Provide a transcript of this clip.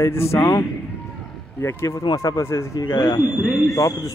Edição. E aqui eu vou mostrar pra vocês aqui, galera. Top dos